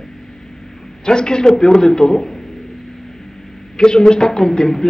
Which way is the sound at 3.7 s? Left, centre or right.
Left.